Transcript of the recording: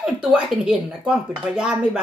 ตั๋วเห็นๆ นะ กล้องเป็นพยานไม่บ